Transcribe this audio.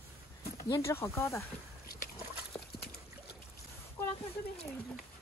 颜值好高的。过来看，这边还有一只。